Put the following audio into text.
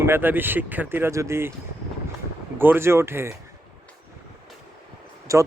মেধাবী শিক্ষার্থীরা যদি গর্জে ওঠে, যত।